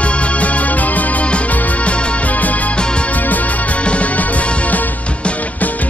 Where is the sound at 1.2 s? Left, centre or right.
Left.